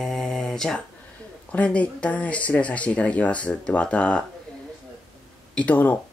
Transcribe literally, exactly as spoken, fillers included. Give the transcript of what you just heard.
えー、じゃあ、この辺で一旦失礼させていただきます。で、また、伊藤の。